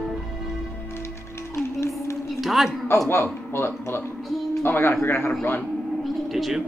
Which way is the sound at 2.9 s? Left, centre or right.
Left.